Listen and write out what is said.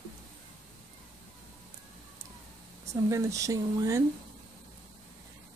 So I'm going to chain 1.